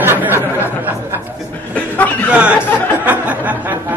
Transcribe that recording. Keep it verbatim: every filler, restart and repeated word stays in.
Facts.